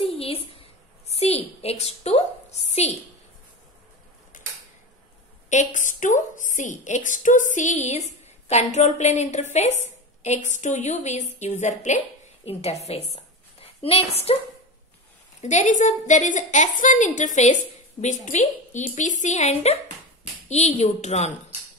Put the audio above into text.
Is C, X to C. X to C. X to C is control plane interface. X to U is user plane interface. Next, there is a S1 interface between EPC and E-Utron.